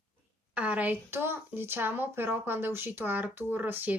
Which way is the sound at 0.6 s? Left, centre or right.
Right.